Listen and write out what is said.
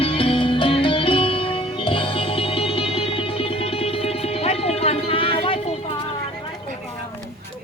ไหว้ปู่ก่อนค่ะไหว้ปู่ก่อนไหว้ปู่ก่อน